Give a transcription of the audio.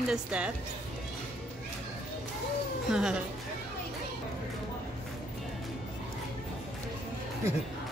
The steps.